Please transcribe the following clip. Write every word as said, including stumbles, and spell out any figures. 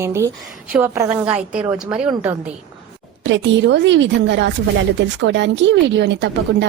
శుభప్రదంగా అయితే రోజు మరి ఉంటుంది. ప్రతిరోజు ఈ విధంగా రాశి ఫలాలు తెలుసుకోవడానికి వీడియోని తప్పకుండా.